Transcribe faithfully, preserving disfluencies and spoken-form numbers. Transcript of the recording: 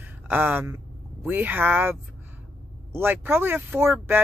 Um, we have like probably a four bed.